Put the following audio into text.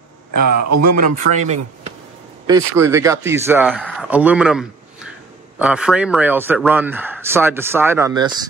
Aluminum framing. Basically, they got these aluminum frame rails that run side to side on this.